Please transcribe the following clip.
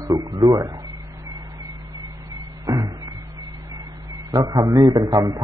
สุขด้วย แล้วคำนี้เป็นคำ